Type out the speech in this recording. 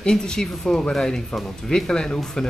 Intensieve voorbereiding van ontwikkelen en oefenen.